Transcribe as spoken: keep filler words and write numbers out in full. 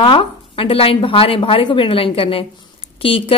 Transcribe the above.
Underline बहारें, बहारें को भी underline करना है। कीकर।